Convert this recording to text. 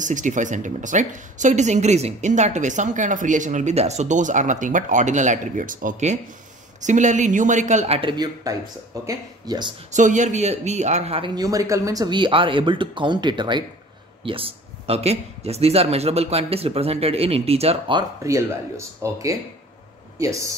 65 centimeters, right? So it is increasing. In that way, some kind of relation will be there. So those are nothing but ordinal attributes. Okay. Similarly, numerical attribute types. Okay. Yes. So here we are having numerical means we are able to count it, right? Yes. Okay. Yes. These are measurable quantities represented in integer or real values. Okay. Yes.